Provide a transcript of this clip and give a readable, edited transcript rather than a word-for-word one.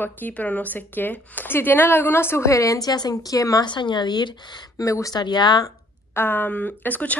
Aquí, pero no sé qué. Si tienen algunas sugerencias en qué más añadir, me gustaría escuchar.